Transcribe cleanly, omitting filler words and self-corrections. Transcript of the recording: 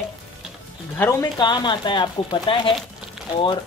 घरों में काम आता है, आपको पता है। और।